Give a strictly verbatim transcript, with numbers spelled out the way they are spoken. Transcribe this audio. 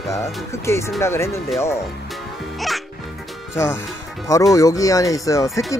흔쾌히 승낙을 했는데요. 자, 바로 여기 안에 있어요. 새끼.